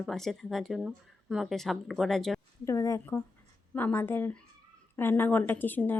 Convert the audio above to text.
পাশে থাকার জন্য, আমাকে সাপোর্ট করার জন্য। তো দেখো আমাদের রান্নাঘরটা কী সুন্দর।